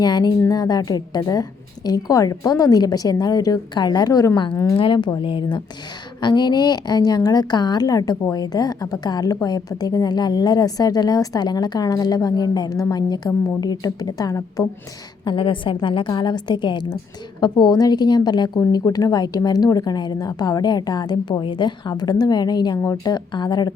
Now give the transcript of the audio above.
ഞാൻ ഇന്ന് അതാട്ടോ ഇട്ടത്. എനിക്ക് കുഴപ്പമൊന്നും തോന്നിയില്ല, പക്ഷേ എന്നാലും ഒരു കളർ ഒരു മങ്ങലം പോലെയായിരുന്നു. അങ്ങനെ ഞങ്ങൾ കാറിലാട്ടോ പോയത്. അപ്പോൾ കാറിൽ പോയപ്പോഴത്തേക്ക് നല്ല നല്ല രസമായിട്ടുള്ള സ്ഥലങ്ങളൊക്കെ കാണാൻ നല്ല ഭംഗിയുണ്ടായിരുന്നു. മഞ്ഞൊക്കെ മൂടിയിട്ടും പിന്നെ തണുപ്പും നല്ല രസമായിരുന്നു, നല്ല കാലാവസ്ഥയൊക്കെ ആയിരുന്നു. അപ്പോൾ പോകുന്ന വഴിക്ക് ഞാൻ പറഞ്ഞില്ലേ കുഞ്ഞിക്കുട്ടന് വയറ്റുമരുന്ന് കൊടുക്കണമായിരുന്നു. അപ്പോൾ അവിടെയാട്ടോ ആദ്യം പോയത്. അവിടെ നിന്ന് വേണം ഇനി അങ്ങോട്ട് ആധാർ എടുക്കാൻ.